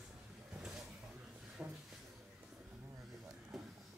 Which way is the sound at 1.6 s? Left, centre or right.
Centre.